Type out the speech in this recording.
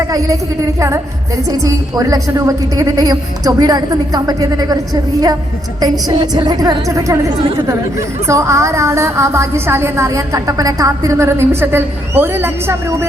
കയ്യിലേക്ക് കിട്ടിയിരിക്കുകയാണ്. ലളിത ചേച്ചി 1 ലക്ഷം രൂപ കിട്ടിയതിന്റെയും ടൊബിയുടെ അടുത്ത് നിൽക്കാൻ പറ്റിയതിന്റെ ഒരു ചെറിയ ടെൻഷനിൽ ചെറുതായിട്ട് വരച്ചിട്ടൊക്കെയാണ് ചേച്ചി നിൽക്കുന്നത്. സോ ആരാണ് ആ ഭാഗ്യശാലി എന്നറിയാൻ കട്ടപ്പന കാത്തിരുന്ന ഒരു നിമിഷത്തിൽ 1 ലക്ഷം രൂപ.